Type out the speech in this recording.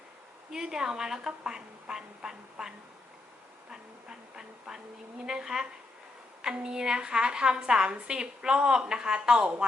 ยืดยาวมาแล้วก็ปั่นปั่นปั่นปั่น ปั่นปั่นปั่นปั่นอย่างนี้นะคะ อันนี้นะคะทำ30 รอบนะคะ ต่อวัน